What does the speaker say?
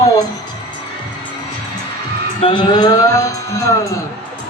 เออ